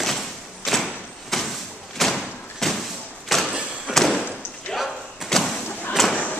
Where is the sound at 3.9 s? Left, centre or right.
Centre.